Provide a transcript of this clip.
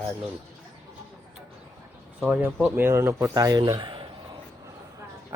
Nun. So ayan po, meron na po tayo na.